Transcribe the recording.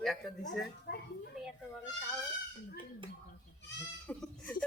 একটা দিছে। এত বড় সাহস।